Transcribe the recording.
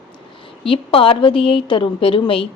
இப்பார்வதியை தரும் பெருமை.